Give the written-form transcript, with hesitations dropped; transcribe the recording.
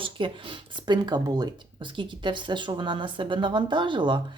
Трошки спинка болить, оскільки те все, що вона на себе навантажила.